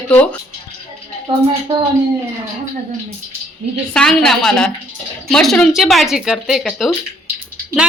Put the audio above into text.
तो टोमॅटो आणि सांग ना मला, मशरूमची भाजी करते का तू?